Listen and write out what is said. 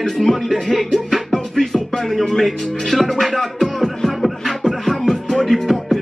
It's money to hate. LV so banging your mates. She like the way that I dance, the hammer, the hammer, the hammer's body popping.